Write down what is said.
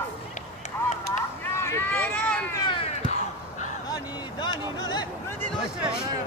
Dani, Dani, non è, vedi dove sei?